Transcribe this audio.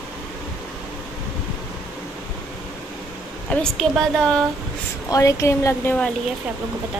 अब इसके बाद और एक क्रीम लगने वाली है, फिर आप लोग को बता।